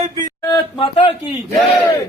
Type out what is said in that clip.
Bharat Mata key.